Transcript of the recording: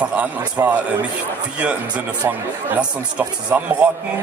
An, und zwar nicht wir im Sinne von lasst uns doch zusammenrotten.